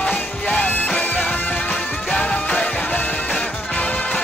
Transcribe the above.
Yes, we gotta break up.